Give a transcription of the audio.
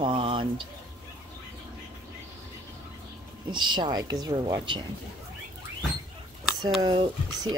Pond. He's shy because we're watching. So, see,